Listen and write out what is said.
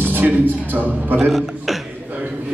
Cheerleaders guitar. Farvel.